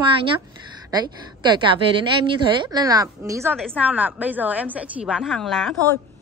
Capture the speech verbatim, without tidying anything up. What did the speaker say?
Hoa nhá. Đấy, kể cả về đến em như thế. Nên là lý do tại sao là bây giờ em sẽ chỉ bán hàng lá thôi.